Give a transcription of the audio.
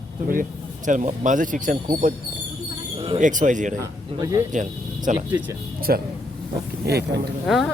तुम्ही? चल, मग माझं शिक्षण खूपच XYZ आहे. म्हणजे चल, चला. एकटेच आहे. चल, ओके, एक मिनिट.